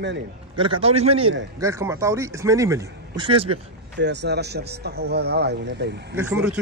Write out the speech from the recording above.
80. قال لك عطاوني 80. قال لكم عطاوني 80 مليون. واش فيها سبيق؟ فيها رشه في السطح وهذا راهي وين باين. قال لكم.